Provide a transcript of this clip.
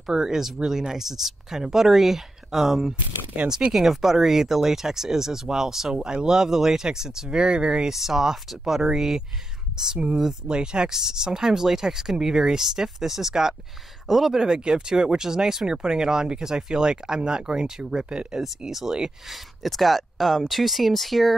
Is really nice. It's kind of buttery. And speaking of buttery, the latex is as well. So I love the latex. It's very, very soft, buttery, smooth latex. Sometimes latex can be very stiff. This has got a little bit of a give to it, which is nice when you're putting it on because I feel like I'm not going to rip it as easily. It's got two seams here.